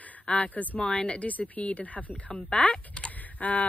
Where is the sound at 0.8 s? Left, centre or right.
Left.